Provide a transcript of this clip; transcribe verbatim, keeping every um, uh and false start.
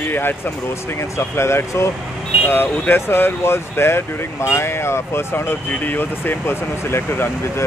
We had some roasting and stuff like that. So uh, Uday sir was there during my uh, first round of G D. He was the same person who selected Ranvijay.